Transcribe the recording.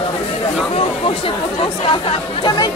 Niveau pochette.